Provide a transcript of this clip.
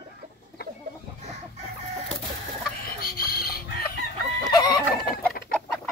(no speech)